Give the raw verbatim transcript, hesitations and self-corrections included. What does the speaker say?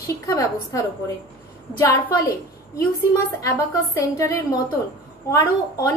শিক্ষা ব্যবস্থার ওপরে, যার ফলে ইউসিমাস অ্যাবাকাস সেন্টারের মতন আরও অনেক।